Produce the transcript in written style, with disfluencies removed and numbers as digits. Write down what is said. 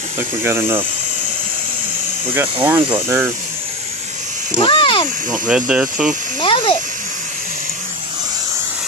I think we got enough. We got orange right there. You want red there too? Nailed it.